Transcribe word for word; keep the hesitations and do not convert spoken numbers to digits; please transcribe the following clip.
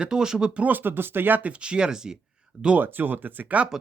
Для того, щоб просто достояти в черзі до цього Т Ц К.